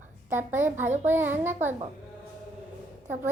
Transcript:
তারপরে ভালো করে রান্না করব। তারপরে।